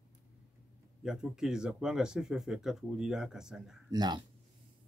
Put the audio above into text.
Yatukkiriza kubanga si ffe ffekka tuwulira akasana. Naam.